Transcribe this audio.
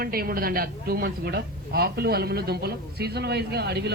అంటే ఏముండదండి, ఆ 2 మంత్స్ కూడా ఆకులు, అలుములు, దుంపలు సీజన్ వైజ్ గా అడవిలో.